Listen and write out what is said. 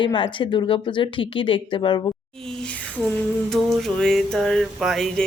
আছে দুর্গাপুজো ঠিকই দেখতে পারবো। কি সুন্দর ওয়েদার বাইরে।